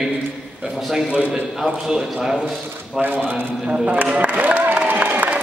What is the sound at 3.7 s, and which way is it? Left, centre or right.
Speech, right.